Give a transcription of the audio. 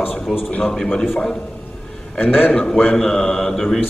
Are supposed to not be modified. And then when there is